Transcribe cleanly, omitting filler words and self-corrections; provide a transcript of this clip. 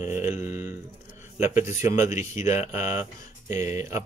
La petición va dirigida a